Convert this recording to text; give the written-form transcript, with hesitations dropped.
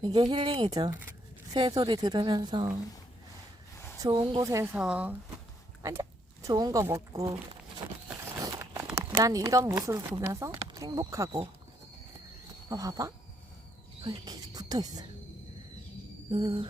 이게 힐링이죠. 새소리 들으면서 좋은 곳에서 앉아 좋은 거 먹고 난 이런 모습을 보면서 행복하고. 아, 봐봐. 이거 이렇게 붙어 있어요.